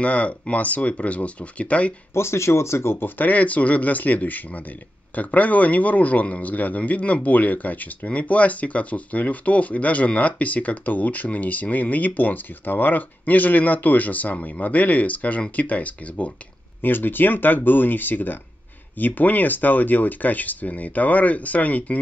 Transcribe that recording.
На массовое производство в Китай, после чего цикл повторяется уже для следующей модели. Как правило, невооруженным взглядом видно более качественный пластик, отсутствие люфтов и даже надписи как-то лучше нанесены на японских товарах, нежели на той же самой модели, скажем, китайской сборки. Между тем, так было не всегда. Япония стала делать качественные товары сравнительно.